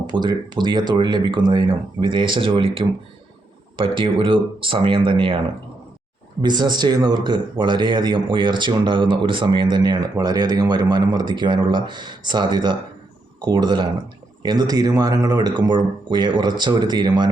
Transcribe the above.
പുതിയ തൊഴിൽ ലഭിക്കുന്നതിനും വിദേശ ജോലിക്കും പറ്റിയ ഒരു സമയം തന്നെയാണ്. ബിസിനസ് ചെയ്യുന്നവർക്ക് വളരെയധികം ഉയർച്ച ഉണ്ടാകുന്ന ഒരു സമയം തന്നെയാണ്. വളരെയധികം വരുമാനം വർദ്ധിക്കുവാനുള്ള സാധ്യത കൂടുതലാണ്. എന്ത് തീരുമാനങ്ങളും എടുക്കുമ്പോഴും ഉറച്ച ഒരു തീരുമാനം.